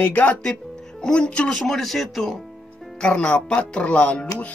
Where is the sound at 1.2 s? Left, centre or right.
Centre.